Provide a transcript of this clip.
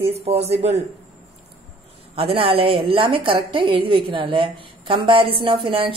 Is possible. அதனால எல்லாமே கரெக்டாக எழுதி வைக்கனால comparison of financial.